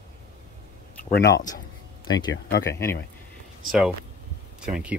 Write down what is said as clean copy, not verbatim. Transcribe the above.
Renault. Thank you. Okay, anyway. So I can keep